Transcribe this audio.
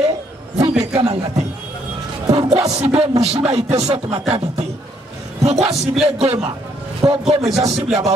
Ville de Kananga te? Pourquoi cibler Mbujimayi te, soit Matadi te? Pourquoi cibler Goma? Mpo Goma eza cible ya.